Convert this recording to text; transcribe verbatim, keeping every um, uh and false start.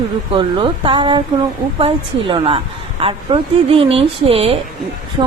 শুরু করলো, তার আর কোনো উপায় ছিল না। আর প্রতিদিনই সে।